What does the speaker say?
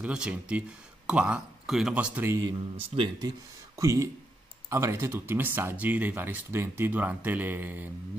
Docenti, qua, con i vostri studenti, qui avrete tutti i messaggi dei vari studenti durante le